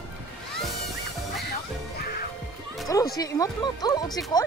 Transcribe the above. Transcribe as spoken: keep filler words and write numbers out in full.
Pero si Matmat oh, og si Kuan.